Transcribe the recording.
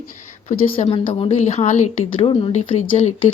ಪೂಜೆ ಸಾಮಾನು ತೊಗೊಂಡು ಇಲ್ಲಿ ಹಾಲು ಇಟ್ಟಿದ್ರು ನೋಡಿ, ಫ್ರಿಜ್ಜಲ್ಲಿ.